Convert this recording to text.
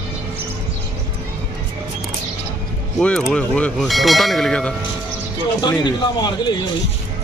ओए होए होए होए, टोटा निकल गया था। टोटा निकला, मार के ले गया भाई।